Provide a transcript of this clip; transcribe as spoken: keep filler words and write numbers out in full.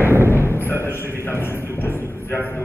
Serdecznie witam wszystkich uczestników zjazdu.